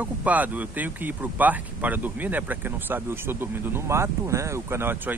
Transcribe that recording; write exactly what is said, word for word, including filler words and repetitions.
Preocupado, eu tenho que ir para o parque para dormir, né? Para quem não sabe, eu estou dormindo no mato, né? O canal é Troy.